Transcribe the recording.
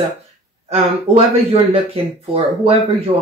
Whoever you're looking for, whoever your